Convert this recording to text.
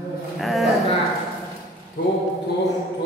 เออ ทุกทุก